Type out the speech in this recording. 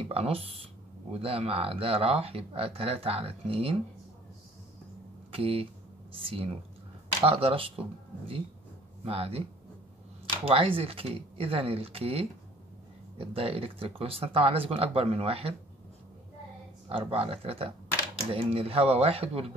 يبقى نص، وده مع ده راح، يبقى 3 على 2 K C naught. أقدر أشطب دي مع دي. هو عايز ال K، إذا ال K ال dielectric constant طبعا لازم يكون أكبر من 1، 4 على 3، لأن الهواء واحد.